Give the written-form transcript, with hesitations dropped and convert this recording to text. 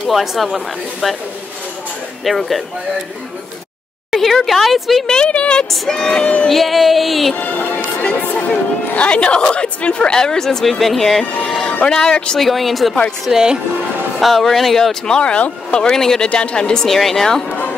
Well, I still have one left, but they were good. We're here, guys! We made it! Yay! It's been 7 years. I know, it's been forever since we've been here. We're not actually going into the parks today. We're gonna go tomorrow, but we're gonna go to Downtown Disney right now.